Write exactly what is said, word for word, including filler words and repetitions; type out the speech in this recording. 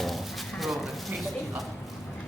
그러게, 테이스티가.